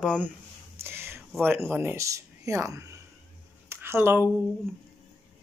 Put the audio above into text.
Wollten wir nicht. Ja. Hallo.